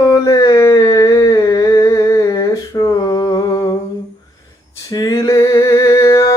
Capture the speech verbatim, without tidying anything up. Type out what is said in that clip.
Lace ছিলে।